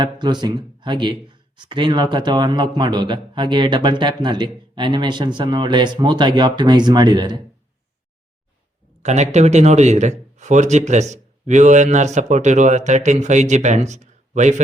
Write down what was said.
Closing ಹಾಗೆ screen lock ಅಥವಾ unlock ಮಾಡುವಾಗ ಹಾಗೆ ಡಬಲ್ ಟ್ಯಾಪ್ನಲ್ಲಿ ಆನಿಮೇಷನ್ಸನ್ನು ಒಳ್ಳೆ ಸ್ಮೂತ್ ಆಗಿ ಆಪ್ಟಿಮೈಸ್ ಮಾಡಿದ್ದಾರೆ. ಕನೆಕ್ಟಿವಿಟಿ ನೋಡಿದರೆ 4G+ VoNR support ಇರುವ 13 5G bands, WiFi.